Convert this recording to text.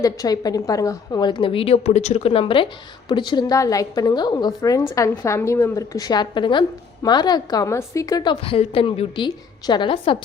இதை ட்ரை பண்ணி பாருங்கள். உங்களுக்கு இந்த வீடியோ பிடிச்சிருக்குன்னு நம்புகிறேன். பிடிச்சிருந்தா லைக் பண்ணுங்கள். உங்கள் friends and family மெம்பருக்கு share பண்ணுங்கள். மறக்காமல் Secret of Health and Beauty சேனலை.